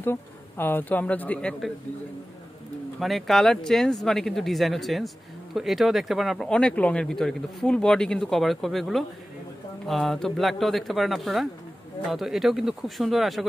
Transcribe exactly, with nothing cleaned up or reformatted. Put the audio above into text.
তো তো আমরা যদি একটা মানে কালার চেঞ্জ মানে কিন্তু ডিজাইনও চেঞ্জ। তো এটাও দেখতে পারেন আপনার অনেক লংয়ের ভিতরে কিন্তু ফুল বডি কিন্তু কভার করবে এগুলো। তো ব্ল্যাকটাও দেখতে পারেন আপনারা। তো এটাও কিন্তু খুব সুন্দর, আশা করি।